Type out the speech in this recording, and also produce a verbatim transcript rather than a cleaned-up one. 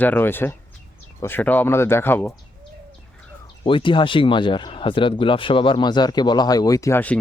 রয়েছে, তো সেটাও আপনাদের দেখাবো। ঐতিহাসিক মাজার, হজরত গুলাব শাহ বাবার মাজারকে বলা হয় ঐতিহাসিক।